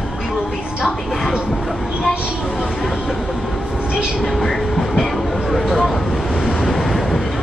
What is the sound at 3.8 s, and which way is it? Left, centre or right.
Train, right.